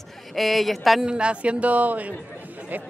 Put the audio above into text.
Y están haciendo.